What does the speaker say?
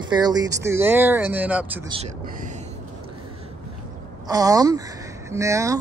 Fairleads through there and then up to the ship. Now